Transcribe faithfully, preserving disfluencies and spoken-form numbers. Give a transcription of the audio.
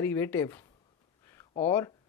Derivative और।